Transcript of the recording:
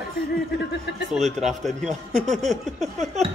Solê tirafte niya.